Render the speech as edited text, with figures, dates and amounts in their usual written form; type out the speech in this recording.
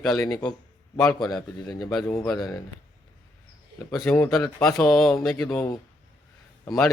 નિકાલીની કોઈક બાળકોને આપી દીધા, જે બાજુ ઊભા હતા એને. એટલે પછી હું તરત પાછો મેં કીધું મારી.